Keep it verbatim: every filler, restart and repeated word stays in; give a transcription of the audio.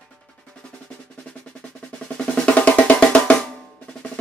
(no speech)